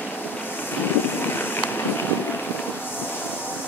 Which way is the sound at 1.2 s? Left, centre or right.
Left.